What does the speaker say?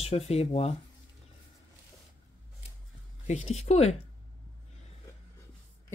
Für Februar. Richtig cool.